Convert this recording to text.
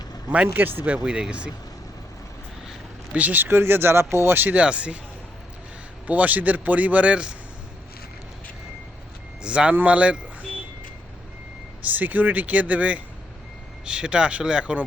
মাইনকেট চিপায় পড়ে গেছি। বিশেষ করে যারা প্রবাসীরা আছি, প্রবাসীদের পরিবারের জানমালের সিকিউরিটি কে দেবে সেটা আসলে এখনও।